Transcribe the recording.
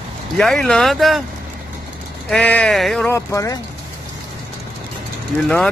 E a Irlanda é Europa, né? Irlanda.